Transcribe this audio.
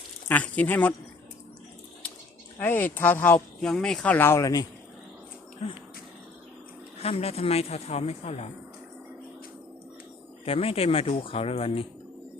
อ่ะ กินให้หมด ไอ้เทาๆยังไม่เข้าเราเลยนี่ ค่ำแล้วทำไมเทาๆไม่เข้าเรา แต่ไม่ได้มาดูเขาเลยวันนี้